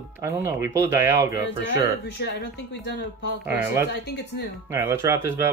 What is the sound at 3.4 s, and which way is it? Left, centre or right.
Speech, centre.